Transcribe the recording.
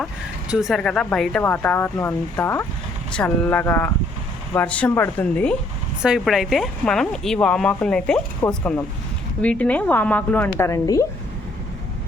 చూసారు కదా, బయట వాతావరణం అంతా చల్లగా వర్షం పడుతుంది. సో ఇప్పుడైతే మనం ఈ వామాకులను అయితే కోసుకుందాం. వీటినే వామాకులు అంటారండి.